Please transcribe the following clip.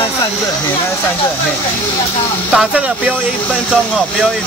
散热，嘿，来散热，嘿。打这个不用1分钟哦，不用一。